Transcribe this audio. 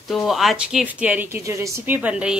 तो आज की इफ्तारी की जो रेसिपी बन रही।